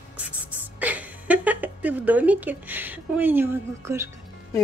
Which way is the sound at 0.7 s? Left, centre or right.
Centre.